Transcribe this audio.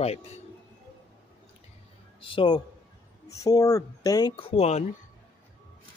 So for bank 1,